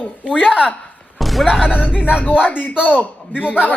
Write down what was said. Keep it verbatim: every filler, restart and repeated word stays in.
Kuya! Wala ka nang ginagawa dito! Di mo ba ako